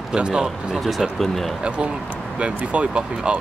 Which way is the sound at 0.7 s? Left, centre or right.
Centre.